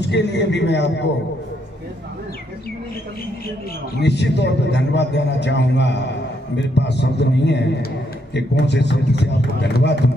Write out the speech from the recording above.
उसके लिए भी मैं आपको निश्चित तौर पर धन्यवाद देना चाहूँगा। मेरे पास शब्द नहीं है कि कौन से शब्द से आपको धन्यवाद दूं।